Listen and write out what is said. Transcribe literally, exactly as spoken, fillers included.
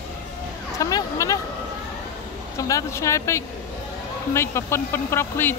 Come here មកណាកុំដើរទៅឆ្ងាយពេកភ្នែកប្រពន្ធប៉ុនក្របឃ្លី។